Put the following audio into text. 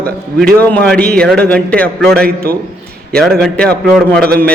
Video ಮಾಡಿ 2 ಗಂಟೆ upload ಆಯಿತು. 2 ಗಂಟೆ ಅಪ್ಲೋಡ್ ಮಾಡಿದ ಮೇಲೆ.